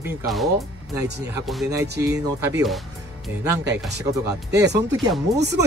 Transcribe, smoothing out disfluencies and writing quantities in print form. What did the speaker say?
ピングカーを内地に運んで内地の旅を何回かしたことがあって、その時はものすごい。